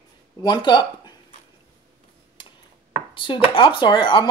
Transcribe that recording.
1 cup. To the, I'm sorry,